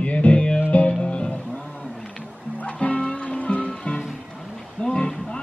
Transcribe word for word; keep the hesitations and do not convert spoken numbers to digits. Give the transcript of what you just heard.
Give me a